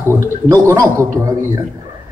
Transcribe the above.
No conozco todavía.